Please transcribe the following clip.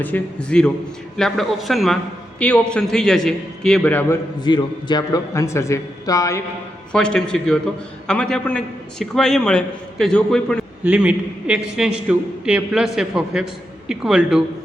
છે 0. એટલે આપણે ઓપ્શનમાં એ ઓપ્શન થઈ જશે કે બરાબર 0, જે આપણો આન્સર છે. તો આ એક ફર્સ્ટ એમસીક્યુ હતો. આમાંથી આપણને શીખવા એ મળે કે જો કોઈ પણ limit x tends to a plus f of x equal to.